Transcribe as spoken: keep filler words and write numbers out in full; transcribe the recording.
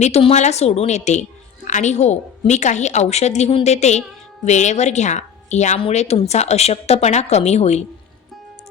मी तुम्हाला सोडून येते. आणि हो, मी काही औषध लिहून देते, वेळेवर घ्या. यामुळे तुमचा अशक्तपणा कमी होईल.